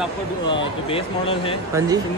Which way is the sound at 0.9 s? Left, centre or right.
Centre.